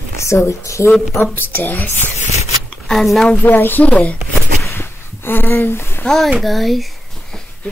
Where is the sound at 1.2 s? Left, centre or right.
Left.